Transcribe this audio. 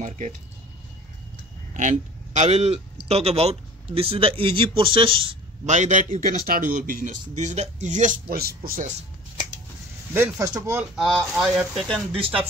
Market. And I will talk about this is the easy process by that you can start your business. This is the easiest process. Then first of all, I have taken this type.